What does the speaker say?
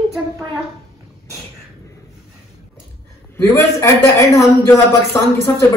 चल पाया। Viewers, eight the end हम जो है पाकिस्तान की सबसे।